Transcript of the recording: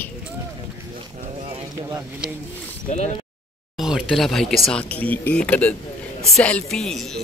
और तलहा भाई के साथ ली एक अदद सेल्फी।